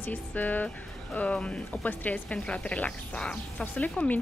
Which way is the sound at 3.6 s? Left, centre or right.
Left.